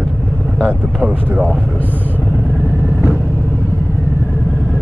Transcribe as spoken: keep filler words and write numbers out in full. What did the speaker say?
At the posted office.